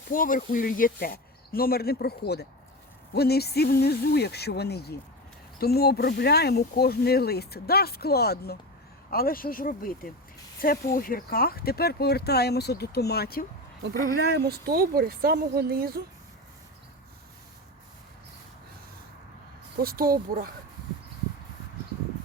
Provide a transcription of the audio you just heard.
Поверху і л'єте, номер не проходить. Вони всі внизу, якщо вони є. Тому обробляємо кожний лист. Да, складно. Але що ж робити? Це по огірках. Тепер повертаємося до томатів. Обробляємо стовбури з самого низу по стовбурах.